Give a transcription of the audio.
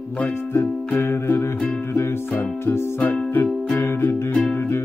Lights, do do do do do do, Santa's sack, do do do do do do.